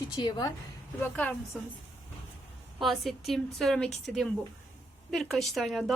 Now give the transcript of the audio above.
Çiçeği var. Bir bakar mısınız? Bahsettiğim, söylemek istediğim bu. Birkaç tane daha.